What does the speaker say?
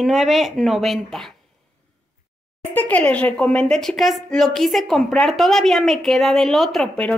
$9.90. Este que les recomendé, chicas, lo quise comprar, todavía me queda del otro, pero